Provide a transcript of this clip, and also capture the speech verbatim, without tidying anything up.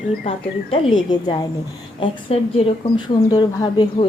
এই পাতুরিটা লেগে যায়নি। এক সাইড যেরকম সুন্দরভাবে হয়ে।